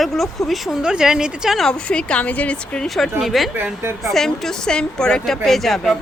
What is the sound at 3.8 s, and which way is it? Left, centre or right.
Speech, right.